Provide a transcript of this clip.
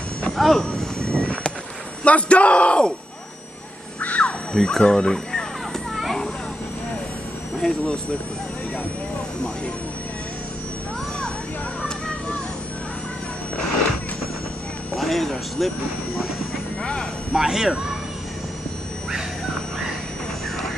Oh! Let's go! He caught it. My hands a little slippery. They got my hair. My hands are slippery. My hair.